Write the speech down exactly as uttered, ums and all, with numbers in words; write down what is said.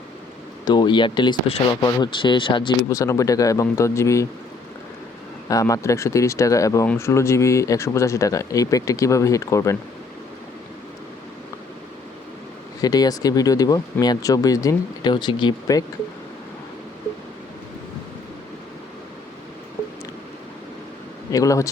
তো Airtel special offer হচ্ছে সাত জিবি পঁচানব্বই টাকা এবং দশ জিবি মাত্র একশো তিরিশ টাকা এবং ষোলো জিবি একশো পঁচাশি টাকা। এই প্যাকটা কীভাবে হিট করবেন সেটাই আজকে ভিডিও দিব। মেয়াদ চব্বিশ দিন। এটা হচ্ছে গিফট প্যাক। এগুলো হচ্ছে।